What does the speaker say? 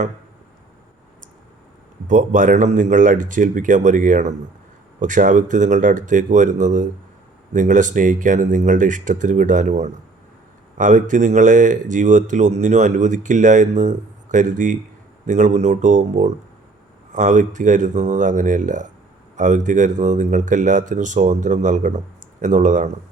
ഭരണം നിങ്ങളിൽ അടിച്ചേൽപ്പിക്കാൻ വരികയാണെന്ന്. പക്ഷെ ആ വ്യക്തി നിങ്ങളുടെ അടുത്തേക്ക് വരുന്നത് നിങ്ങളെ സ്നേഹിക്കാനും നിങ്ങളുടെ ഇഷ്ടത്തിന് വിടാനുമാണ്. ആ വ്യക്തി നിങ്ങളെ ജീവിതത്തിൽ ഒന്നിനും അനുവദിക്കില്ല എന്ന് കരുതി നിങ്ങൾ മുന്നോട്ട് പോകുമ്പോൾ ആ വ്യക്തി കരുതുന്നത് അങ്ങനെയല്ല. ആ വ്യക്തി കരുതുന്നത് നിങ്ങൾക്കെല്ലാത്തിനും സ്വാതന്ത്ര്യം നൽകണം എന്നുള്ളതാണ്.